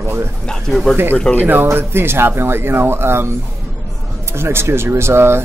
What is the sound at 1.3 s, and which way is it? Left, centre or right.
Speech, centre.